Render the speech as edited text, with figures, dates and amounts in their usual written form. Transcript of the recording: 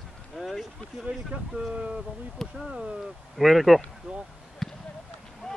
Je peux tirer les cartes vendredi prochain, Ouais, d'accord. Laurent.